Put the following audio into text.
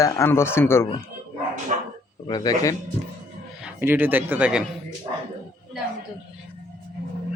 Unboxing করব। আপনারা দেখেন, ভিডিওটি দেখতে থাকেন।